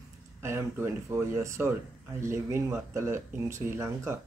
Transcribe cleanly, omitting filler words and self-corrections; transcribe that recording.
I am 24 years old. I live in Wattala in Sri Lanka.